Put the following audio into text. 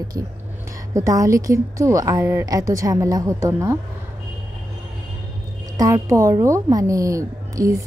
কি। তো তাহলে কিন্তু আর এত ঝামেলা হতো না। তারপরও মানে।